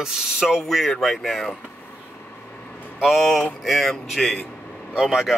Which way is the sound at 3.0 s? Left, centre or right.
Centre.